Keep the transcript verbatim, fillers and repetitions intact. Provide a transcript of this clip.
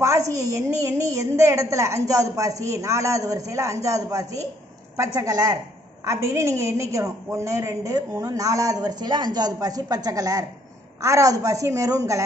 பாசியை எண்ணி எண்ணி எந்த இடத்துல அஞ்சாவது பாசி, நாலாவது வரிசையில் அஞ்சாவது பாசி பச்சை கலர் அப்படின்னு நீங்கள் எண்ணிக்கணும். ஒன்று ரெண்டு மூணு நாலாவது வரிசையில் அஞ்சாவது பாசி பச்சை கலர், ஆறாவது பாசி மெரூன் கலர்.